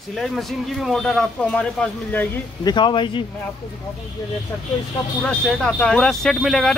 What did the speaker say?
सिलाई मशीन की भी मोटर आपको हमारे पास मिल जाएगी। दिखाओ भाई जी। मैं आपको दिखाता हूँ, ये देख सकते हो, इसका पूरा सेट आता है। पूरा सेट मिलेगा।